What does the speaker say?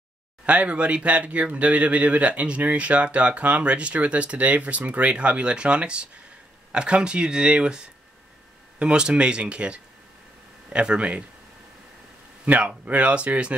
Hi everybody, Patrick here from www.engineeringshock.com. Register with us today for some great hobby electronics. I've come to you today with the most amazing kit ever made. No, in all seriousness,